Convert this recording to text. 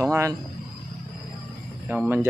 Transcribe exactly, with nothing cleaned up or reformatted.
Yang menjadi.